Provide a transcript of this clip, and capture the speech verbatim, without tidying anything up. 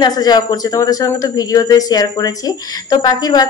আসা যাওয়া করছে, তোমাদের সঙ্গে তো ভিডিওতে শেয়ার করেছি। তো পাখির।